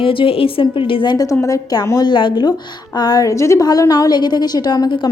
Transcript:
যে এই সিম্পল ডিজাইনটা তোমাদের কেমন লাগলো, আর যদি ভালো নাও লেগে থাকে সেটাও আমাকে।